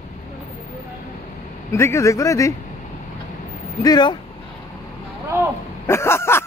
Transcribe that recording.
Endi ki direkture ndi? Endi ro?